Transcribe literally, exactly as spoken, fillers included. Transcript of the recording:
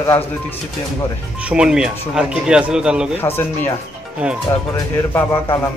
রাজনৈতিক সিপিএম করে। সুমন মিয়া। আর কি কি আছিল তার লগে? হাসেন মিয়া, হ্যাঁ। তারপরে হের বাবা কালাম।